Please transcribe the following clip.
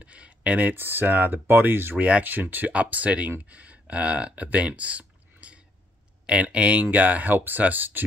And it's the body's reaction to upsetting events. And anger helps us to